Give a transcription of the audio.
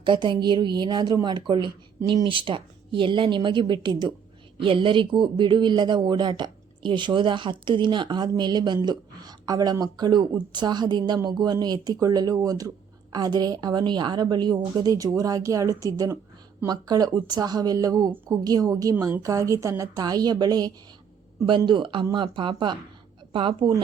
ಅಕ್ಕ ತಂಗಿಯರು ಏನಾದರೂ ಮಾಡಿಕೊಳ್ಳಿ, ನಿಮ್ಮಿಷ್ಟ, ಎಲ್ಲ ನಿಮಗೆ ಬಿಟ್ಟಿದ್ದು. ಎಲ್ಲರಿಗೂ ಬಿಡುವಿಲ್ಲದ ಓಡಾಟ. ಯಶೋಧ 10 ದಿನ ಆದಮೇಲೆ ಬಂದ್ಲು. ಅವಳ ಮಕ್ಕಳು ಉತ್ಸಾಹದಿಂದ ಮಗುವನ್ನು ಎತ್ತಿಕೊಳ್ಳಲು ಹೋದ್ರು. ಆದರೆ ಅವನು ಯಾರ ಬಳಿಯೂ ಹೋಗದೆ ಜೋರಾಗಿ ಅಳುತ್ತಿದ್ದನು. ಮಕ್ಕಳ ಉತ್ಸಾಹವೆಲ್ಲವೂ ಕುಗ್ಗಿಹೋಗಿ ಮಂಕಾಗಿ ತನ್ನ ತಾಯಿಯ ಬಳಿ ಬಂದು, ಅಮ್ಮ, ಪಾಪು.